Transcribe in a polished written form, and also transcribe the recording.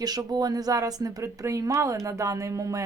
І що би вони зараз не предприймали на даний момент.